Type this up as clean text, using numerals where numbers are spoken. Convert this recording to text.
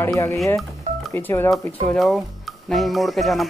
गाड़ी आ गई है, पीछे हो जाओ, पीछे हो जाओ, नहीं मोड़ के जाना।